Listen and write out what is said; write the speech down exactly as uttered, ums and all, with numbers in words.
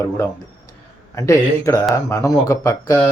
కూడా ఉంది. అంటే ఇక్కడ మనం ఒక పక్క.